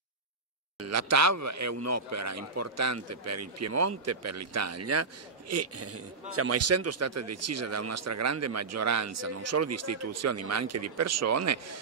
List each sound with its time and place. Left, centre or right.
0.7 s speech: right